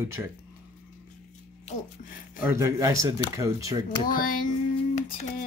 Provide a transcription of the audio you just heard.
Trick. Oh. Or I said the code trick. 1, 2.